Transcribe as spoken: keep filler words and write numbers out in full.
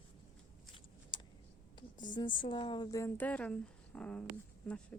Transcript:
Тут знесла один дерен, а нафіг.